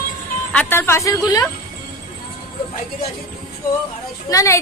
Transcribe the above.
আর তার পাশের গুলো? পাইকারি আছে 200, 250। না না।